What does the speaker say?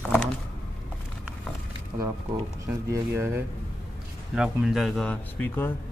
सामान, उधर आपको कुशन दिया गया है। इधर आपको मिल जाएगा स्पीकर।